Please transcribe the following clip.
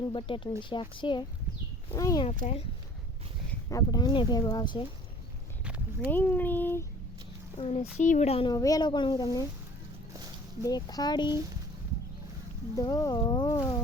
બટેટાનું શાક છે. અહીંયા આપણે આને ભેગો આવશે રીંગણી અને સીવડાનો વેલો પણ હું તમને દેખાડી દો.